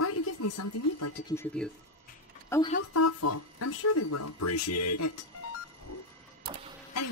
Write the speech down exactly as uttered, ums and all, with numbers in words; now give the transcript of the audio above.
Why don't you give me something you'd like to contribute? Oh, how thoughtful. I'm sure they will. Appreciate it.